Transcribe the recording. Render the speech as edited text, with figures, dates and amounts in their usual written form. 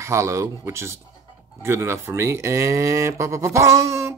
Holo, which is good enough for me. And